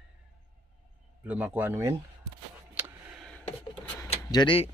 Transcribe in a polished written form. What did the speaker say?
Belum aku anuin. Jadi